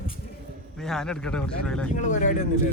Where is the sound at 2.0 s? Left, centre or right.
Left.